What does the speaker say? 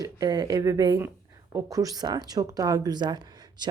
Ebeveyn okursa çok daha güzel.